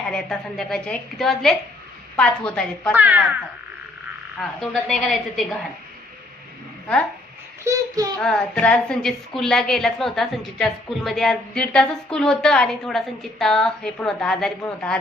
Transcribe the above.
आणि आता संध्याकाळचे किती वाजलेत? 5 होत आलेत, 5 सव्वा. हा, तोंडात नाही घालायचं ते घाण. हा. ठीक आहे. हा, तर आज संचित स्कूलला गेलाच नव्हता. संचितच्या स्कूलमध्ये आज 1.5 तासच स्कूल होतं आणि थोडा संचित हे पण होता, आजारी पण होता.